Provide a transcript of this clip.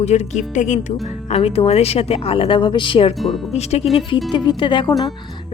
পুজোর গিফটটা কিন্তু আমি তোমাদের সাথে আলাদাভাবে শেয়ার করব। জিনিসটা কিনে ফিরতে ফিরতে দেখো না,